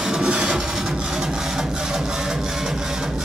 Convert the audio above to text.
(no speech)